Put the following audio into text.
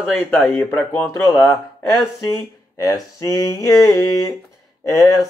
E tá aí pra controlar. É sim, é sim, é.